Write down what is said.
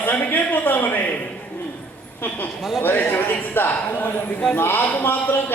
కైలాసానికే పోతామని. ఒరే శివదీక్షిత, నాకు మాత్రం.